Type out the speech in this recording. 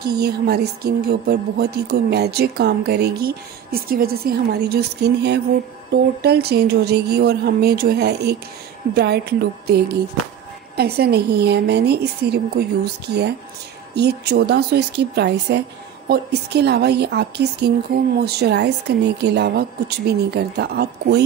कि ये हमारी स्किन के ऊपर बहुत ही कोई मैजिक काम करेगी, जिसकी वजह से हमारी जो स्किन है वो टोटल चेंज हो जाएगी और हमें जो है एक ब्राइट लुक देगी। ऐसा नहीं है। मैंने इस सीरम को यूज़ किया है, ये 1400 इसकी प्राइस है और इसके अलावा ये आपकी स्किन को मॉइस्चराइज़ करने के अलावा कुछ भी नहीं करता। आप कोई